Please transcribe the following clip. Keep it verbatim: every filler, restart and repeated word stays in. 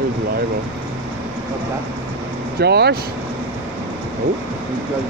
Here's Livo. What's that? Josh? Oh. He's got